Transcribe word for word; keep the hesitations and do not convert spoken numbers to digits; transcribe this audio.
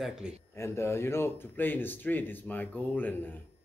Exactly. And uh, you know, to play in the street is my goal, and uh,